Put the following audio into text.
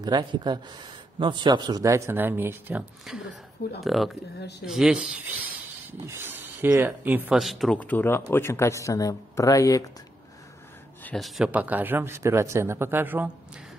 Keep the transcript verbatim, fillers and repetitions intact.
Графика, но все обсуждается на месте. Так, здесь все инфраструктура, очень качественный проект. Сейчас все покажем. Сперва цены покажу.